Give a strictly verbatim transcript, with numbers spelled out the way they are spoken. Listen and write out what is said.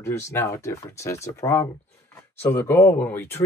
Produce now different sets of problems. So the goal when we treat